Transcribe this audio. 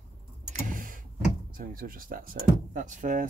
So we need to adjust that, so that's first.